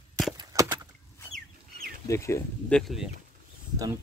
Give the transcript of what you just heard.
देखिए, देख लिए।